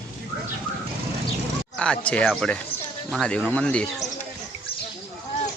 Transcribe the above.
આ જ છે આપણે મહાદેવનું મંદિર.